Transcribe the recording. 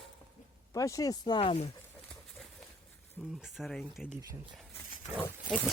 Пошли з нами. Старенька дівчинка.